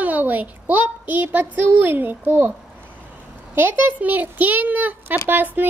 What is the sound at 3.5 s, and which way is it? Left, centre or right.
A child's voice, right.